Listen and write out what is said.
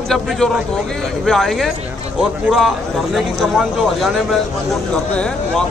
जब भी जरूरत होगी वे आएंगे और पूरा धरने की कमान जो हरियाणा में वो धरने हैं वहाँ।